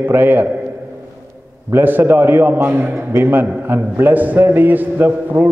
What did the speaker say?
Prayer. Blessed are you among women, and blessed is the fruit.